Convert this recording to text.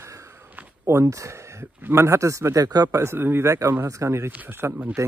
Und man hat es, der Körper ist irgendwie weg, aber man hat es gar nicht richtig verstanden. Man denkt,